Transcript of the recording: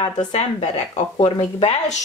Az emberek, akkor még belső.